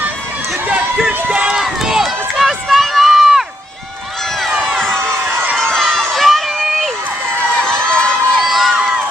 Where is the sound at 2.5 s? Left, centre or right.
Centre.